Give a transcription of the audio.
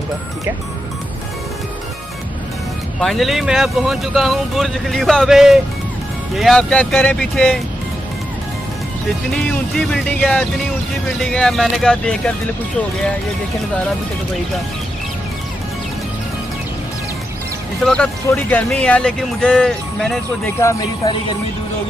ठीक है। फाइनली मैं पहुंच चुका हूं बुर्ज खलीफा पे। ये आप चेक करें पीछे, इतनी ऊंची बिल्डिंग है, इतनी ऊंची बिल्डिंग है। मैंने कहा देखकर दिल खुश हो गया। ये देखें नज़ारा पीछे दुबई का। इस वक्त थोड़ी गर्मी है, लेकिन मैंने इसको देखा, मेरी सारी गर्मी दूर हो गई।